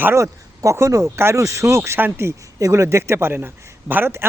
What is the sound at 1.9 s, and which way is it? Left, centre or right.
Speech, right.